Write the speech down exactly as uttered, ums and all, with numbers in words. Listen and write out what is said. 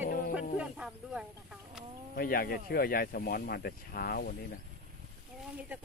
ดูเพื่อนๆทำด้วยนะคะ ไม่อยากจะเชื่อยายสมอนมาแต่เช้าวันนี้นะ โอ้มีแต่